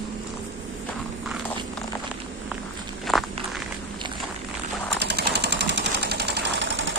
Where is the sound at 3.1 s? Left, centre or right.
Centre.